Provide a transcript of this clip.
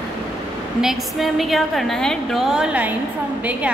Next में हमें क्या करना है, draw line from big.